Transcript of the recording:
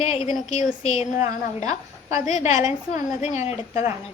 ഇതിനൊക്കെ യൂസ് ചെയ്യുന്നതാണ് അവിടെ. അപ്പോൾ അത് ബാലൻസ് വന്നത് ഞാൻ എടുത്തതാണ്.